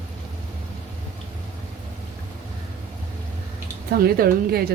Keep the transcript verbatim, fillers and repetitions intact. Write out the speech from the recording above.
चांगले तळून घ्यायचे.